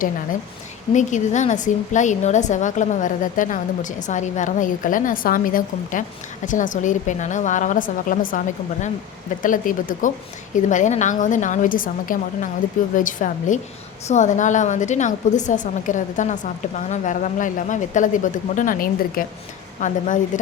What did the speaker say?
நான். இன்றைக்கி இதுதான் நான் சிம்பிளாக என்னோடய செவ்வாய்க்கிழமை விரதத்தை நான் வந்து முடித்தேன். சாரி, விரதம் இருக்கலை, நான் சாமி தான் கும்பிட்டேன். ஆக்சுவலி நான் சொல்லியிருப்பேன், நான் வாரம் வாரம் செவ்வாய்க்கிழமை சாமி கும்பிட்றேன். வெத்தலை தீபத்துக்கும் இது மாதிரி. ஏன்னா நாங்கள் வந்து நான்வெஜ்ஜு சமைக்க மாட்டோம், நாங்கள் வந்து pure veg family. So அதனால் வந்துட்டு நாங்கள் புதுசாக சமைக்கிறது தான் நான் சாப்பிட்டுப்பேன். ஆனால் விரதம்லாம் இல்லாமல் வெத்தலை தீபத்துக்கு மட்டும் நான் நேர்ந்திருக்கேன். அந்த மாதிரி இது.